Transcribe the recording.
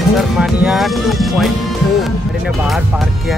मानिया 2.0 गाड़ी ने बाहर पार्क किया।